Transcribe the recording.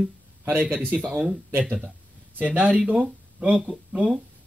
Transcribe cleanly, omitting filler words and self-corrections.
Haray kadi sifa on ƴettata. Si en ndaari ɗo, ɗo.